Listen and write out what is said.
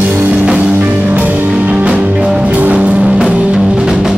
(no speech)